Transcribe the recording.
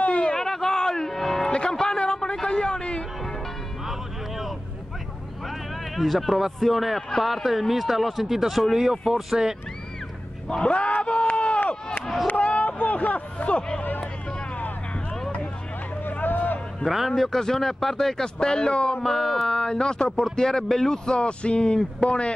Era gol! Le campane rompono i coglioni! Disapprovazione a parte del mister, l'ho sentita solo io, forse. Bravo! Bravo cazzo! Grande occasione a parte del Castello, ma il nostro portiere Belluzzo si impone.